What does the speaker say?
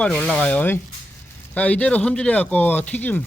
마리 올라가요. 자, 이대로 손질해 갖고 튀김.